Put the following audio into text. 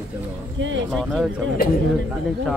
Los na cov me phooj ywg tij neej tsa.